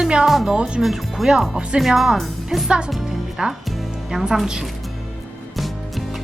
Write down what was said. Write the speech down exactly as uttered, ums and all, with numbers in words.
있으면 넣어주면 좋고요. 없으면 패스하셔도 됩니다. 양상추.